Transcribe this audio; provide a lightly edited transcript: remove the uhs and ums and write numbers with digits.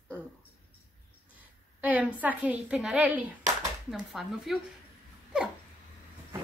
Oh. Sa che i pennarelli non fanno più, però.